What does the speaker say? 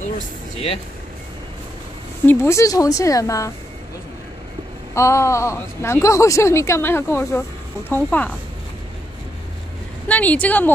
都是死结。你不是重庆人吗？不是重庆人。哦，难怪我说你干嘛要跟我说普通话？那你这个。